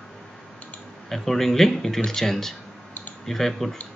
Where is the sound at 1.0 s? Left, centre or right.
Centre.